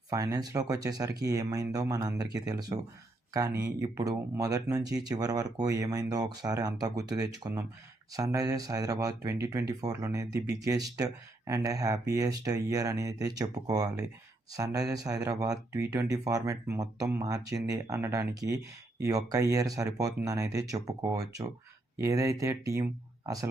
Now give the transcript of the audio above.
ఫైనల్స్లోకి వచ్చేసరికి ఏమైందో మనందరికీ తెలుసు. కానీ ఇప్పుడు మొదటి నుంచి చివరి వరకు ఏమైందో ఒకసారి అంతా గుర్తు తెచ్చుకుందాం. Sun Risers Hyderabad 2024లోనే the biggest and happiest year అని అయితే చెప్పుకోవాలి. Sun Risers Hyderabad T20 format మొత్తం మార్చింది అనడానికి ఈ ఒక్క ఇయర్ సరిపోతుందని అయితే చెప్పుకోవచ్చు. ఏదైతే టీం అసలు.